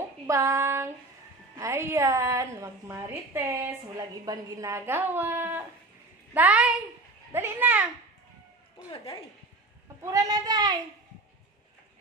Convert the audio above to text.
Mukbang. Ayan, magmarites, walang ibang ginagawa. Day! Dali na! Pura, day. Apura na, Day!